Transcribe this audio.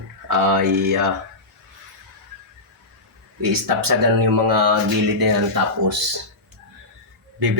Ay i-stop sa ganun yung mga gilid na yan, tapos.